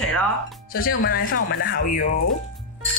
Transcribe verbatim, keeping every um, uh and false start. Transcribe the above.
水咯。首先，我们来放我们的蚝油。